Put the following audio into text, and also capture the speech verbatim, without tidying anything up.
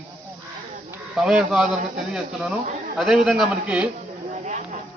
సమయం ఆధారంగా తెలియజేస్తున్నాను. అదేవిధంగా మనకి.